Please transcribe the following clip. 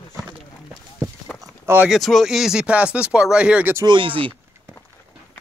Oh, it gets real easy past this part right here. It gets real easy.